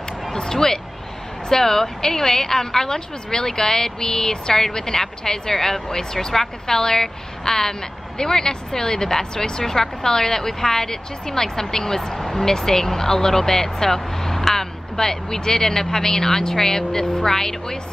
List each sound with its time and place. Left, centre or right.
0.3 s a woman's voice: centre